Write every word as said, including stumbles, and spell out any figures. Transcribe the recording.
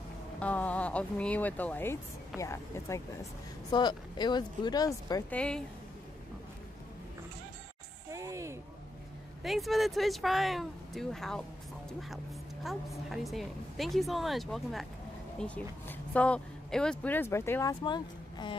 Uh, of me with the lights. Yeah, it's like this. So it was Buddha's birthday. Hey, thanks for the Twitch Prime. Do helps. Do helps. Do helps. How do you say your name? Thank you so much. Welcome back. Thank you. So it was Buddha's birthday last month, and